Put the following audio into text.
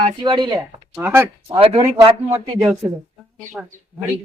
હાચી વાળી લે. હવે થોડીક વાત મોટી જશે.